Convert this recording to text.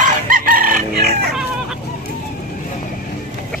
(no speech)